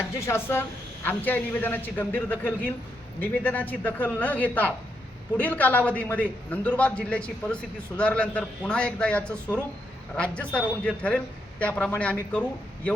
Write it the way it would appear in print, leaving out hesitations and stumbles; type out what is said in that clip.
राज्य शासन आमच्या या निवेदनाची गंभीर दखल घेईल. निवेदनाची दखल न घेता पुढील कालावधीमध्ये नंदुरबार जिल्ह्याची परिस्थिती सुधारल्यानंतर पुन्हा एकदा याचं स्वरूप राज्य स्तरावरून जे ठरेल त्याप्रमाणे आम्ही करू.